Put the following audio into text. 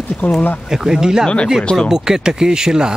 Eccolo là. Ecco, è di là, vedi con la bocchetta che esce là?